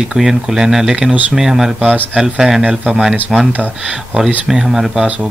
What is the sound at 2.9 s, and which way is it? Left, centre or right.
Speech, centre.